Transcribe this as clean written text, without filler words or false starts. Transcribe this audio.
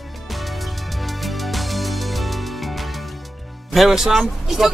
Here with Sam.